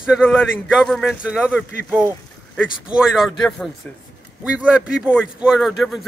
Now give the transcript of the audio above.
Instead of letting governments and other people exploit our differences. We've let people exploit our differences.